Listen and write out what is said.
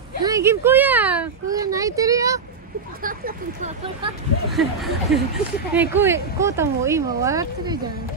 はい、give kuya. Kuya 泣いてるよ。ね、こうたも今笑ってるじゃん。